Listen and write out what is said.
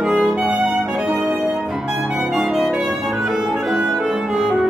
(no speech)